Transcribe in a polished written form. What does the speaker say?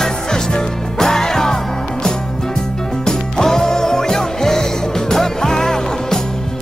Sister, right on. Hold your head up high.